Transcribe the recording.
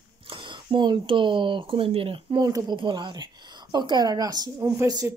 Molto, come dire, molto popolare. Ok ragazzi, un pezzettino.